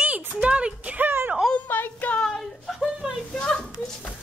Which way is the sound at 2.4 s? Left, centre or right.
Centre.